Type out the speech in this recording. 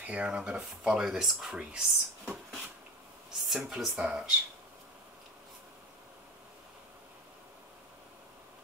Here, and I'm going to follow this crease. Simple as that.